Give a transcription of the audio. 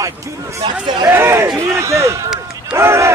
Communicate.